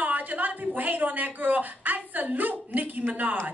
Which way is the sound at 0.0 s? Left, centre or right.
Right.